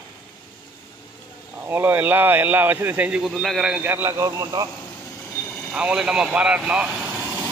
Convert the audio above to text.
அவங்களும் எல்லா வசதியும் செஞ்சு கொடுத்துருந்தாங்கிறாங்க கேரளா கவர்மெண்ட்டும். அவங்களையும் நம்ம பாராட்டணும்.